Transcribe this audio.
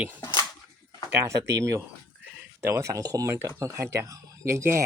กล้า stream อยู่ แต่ว่าสังคมมันก็ค่อนข้างจะแย่ๆ